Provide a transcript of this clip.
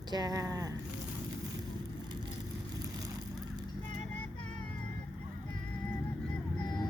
จ้า